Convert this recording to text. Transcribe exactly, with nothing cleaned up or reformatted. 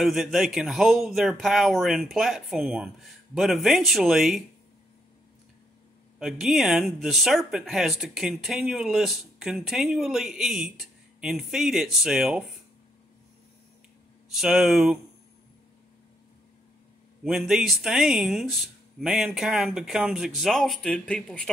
that they can hold their power and platform. But eventually, again, the serpent has to continually, continually eat and feed itself. So when these things, mankind becomes exhausted, people start